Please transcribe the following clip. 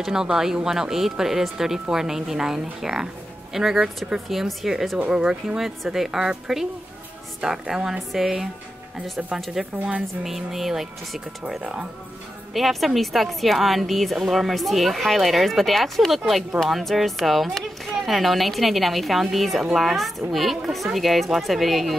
Original value 108, but it is $34.99 here. In regards to perfumes, here is what we're working with. So they are pretty stocked, I want to say, and just a bunch of different ones, mainly like Juicy Couture though. They have some restocks here on these Laura Mercier highlighters, but they actually look like bronzers, so I don't know, $19.99. We found these last week, so if you guys watch that video, you